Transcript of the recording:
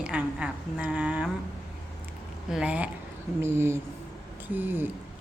อ่างอาบน้ำ และมี ที่